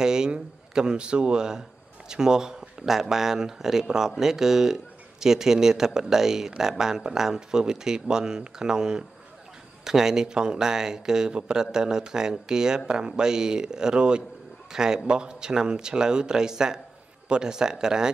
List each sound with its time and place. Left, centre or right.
0.0 s a man's voice: centre